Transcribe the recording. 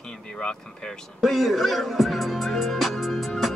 PnB Rock comparison.